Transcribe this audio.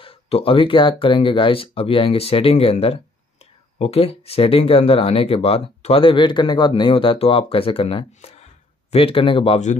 तो अभी क्या करेंगे गाइस, अभी आएंगे सेटिंग के अंदर। ओके, सेटिंग के अंदर आने के बाद थोड़ा देर वेट करने के बाद नहीं होता है तो आप कैसे करना है, वेट करने के बावजूद।